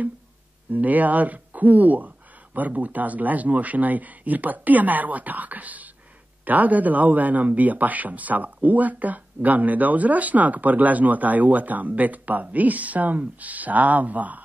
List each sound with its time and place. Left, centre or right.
0.7 s speech: right